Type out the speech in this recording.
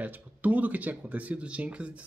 Tipo, tudo que tinha acontecido tinha que se